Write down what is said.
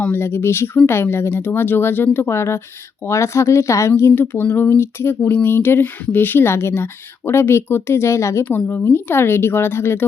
কম লাগে, বেশিক্ষণ টাইম লাগে না। তোমার জোগাড়যন্ত্র করা করা থাকলে টাইম কিন্তু 15 মিনিট থেকে 20 মিনিটের বেশি লাগে না। ওটা বেক করতে যাই লাগে 15 মিনিট, আর রেডি করা থাকলে তো।